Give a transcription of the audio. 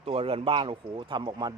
ตัวเรือนบ้านโอ้โหทำออกมา